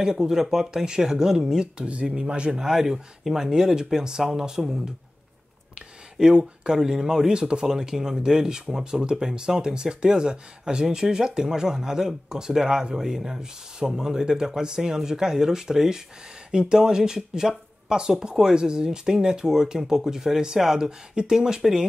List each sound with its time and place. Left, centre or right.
0.0 s speech: centre
1.8 s speech: right
2.6 s speech: centre
6.2 s speech: centre